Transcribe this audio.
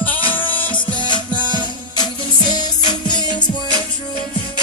I that night, even said some things weren't true.